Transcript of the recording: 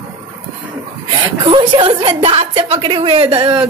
खुश है, उसमें दांत से पकड़े हुए।